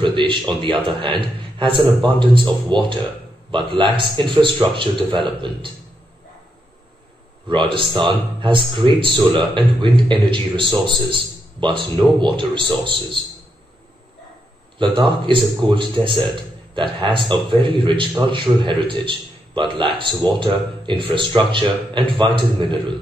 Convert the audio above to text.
Pradesh, on the other hand, has an abundance of water but lacks infrastructure development. Rajasthan has great solar and wind energy resources but no water resources. Ladakh is a cold desert that has a very rich cultural heritage but lacks water, infrastructure and vital minerals.